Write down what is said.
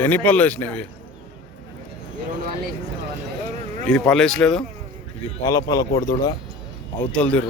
ఎన్ని పళ్ళు వేసినవి? ఇది పళ్ళు వేసలేదు. ఇది పాల పాల కొడుదుడా అవతలది.